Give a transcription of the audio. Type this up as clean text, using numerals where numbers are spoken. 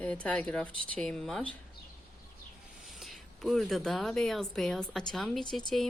Telgraf çiçeğim var. Burada da beyaz beyaz açan bir çiçeğim.